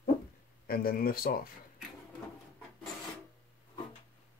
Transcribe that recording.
and then lifts off.